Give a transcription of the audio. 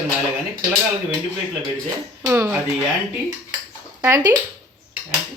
కాలే కానీ పిల్లగాళ్ళకి వెండి ప్లేట్లో పెడితే అది anti anti anti.